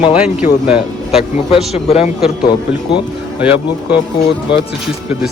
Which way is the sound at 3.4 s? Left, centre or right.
Centre.